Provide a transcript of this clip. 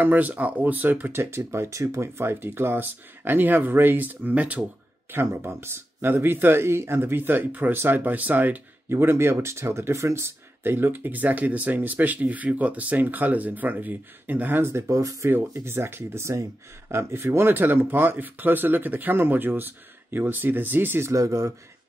Cameras are also protected by 2.5D glass, and you have raised metal camera bumps. Now the V30 and the V30 Pro side by side, you wouldn't be able to tell the difference. They look exactly the same, especially if you've got the same colors in front of you. In the hands, they both feel exactly the same. If you want to tell them apart, if you closer look at the camera modules, you will see the Zissis logo.